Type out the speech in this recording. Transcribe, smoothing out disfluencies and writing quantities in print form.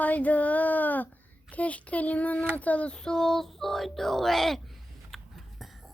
Haydi. Keşke limonatalı su olsaydı.